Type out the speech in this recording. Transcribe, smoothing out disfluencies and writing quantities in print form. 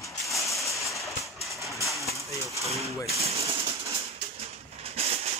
Hanom yɛ Kwahu West.